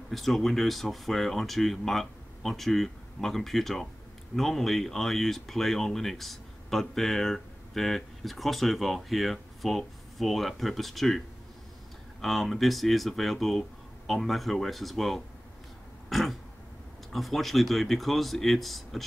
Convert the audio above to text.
Install Windows software onto my computer. Normally I use PlayOnLinux, but there is crossover here for that purpose too. This is available on macOS as well. Unfortunately though, because it's a